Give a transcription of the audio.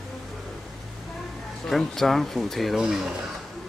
Kan chang fuh thei lo ni.